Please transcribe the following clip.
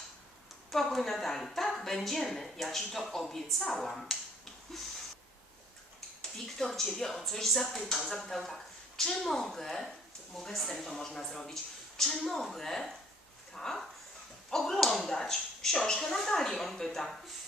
Pokój Natalii. Tak, będziemy. Ja ci to obiecałam. Wiktor ciebie o coś zapytał. Zapytał tak, czy mogę, bo gestem to można zrobić, czy mogę, tak, oglądać książkę Natalii, on pyta.